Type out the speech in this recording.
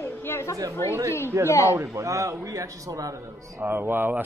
Yeah, it's like a 3D. Yeah, the moulded one. Yeah. We actually sold out of those. Oh wow, that's